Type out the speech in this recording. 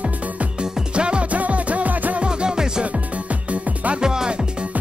Chavo, chavo, chavo, chavo, go, listen. Bad boy.